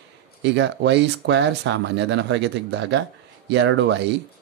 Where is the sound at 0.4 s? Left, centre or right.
Right.